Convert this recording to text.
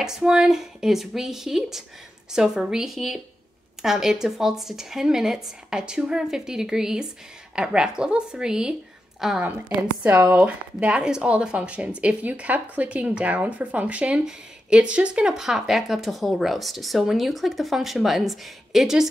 Next one is reheat. So for reheat, it defaults to 10 minutes at 250 degrees at rack level 3. And so that is all the functions. If you kept clicking down for function, it's just gonna pop back up to whole roast. So when you click the function buttons, it just